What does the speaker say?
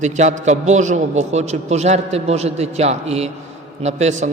Дитятка Божого, бо хоче пожерти Боже дитя. І написано.